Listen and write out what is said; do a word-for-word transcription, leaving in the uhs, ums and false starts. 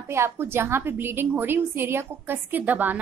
पे आपको जहाँ पे ब्लीडिंग हो रही है उस एरिया को कस के दबाना।